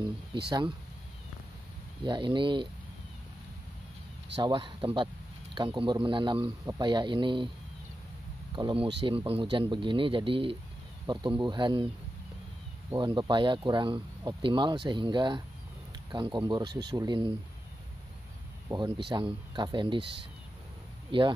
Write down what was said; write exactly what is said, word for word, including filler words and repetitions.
Pisang. Ya, ini sawah tempat Kang Kombor menanam pepaya ini. Kalau musim penghujan begini, jadi pertumbuhan pohon pepaya kurang optimal sehingga Kang Kombor susulin pohon pisang Cavendish. Ya.